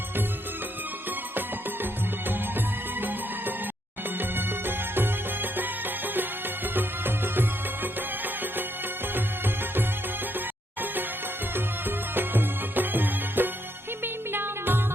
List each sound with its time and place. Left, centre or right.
2.6 s music: right
6.7 s music: right
11.5 s music: right